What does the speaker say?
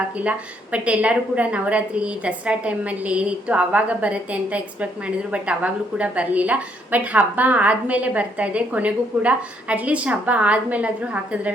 ಹಾಕಿಲ್ಲ. ಬಟ್ ಎಲ್ಲರೂ ಕೂಡ ನವರಾತ್ರಿ, ದಸರಾ ಟೈಮಲ್ಲಿ ಏನಿತ್ತು ಆವಾಗ ಬರುತ್ತೆ ಅಂತ ಎಕ್ಸ್ಪೆಕ್ಟ್ ಮಾಡಿದ್ರು. ಬಟ್ ಆವಾಗಲೂ ಕೂಡ ಬರಲಿಲ್ಲ. ಬಟ್ ಹಬ್ಬ ಆದಮೇಲೆ ಬರ್ತಾ ಇದೆ. ಕೊನೆಗೂ ಕೂಡ ಅಟ್ಲೀಸ್ಟ್ ಹಬ್ಬ ಆದಮೇಲಾದರೂ ಹಾಕಿದ್ರಲ್ಲ.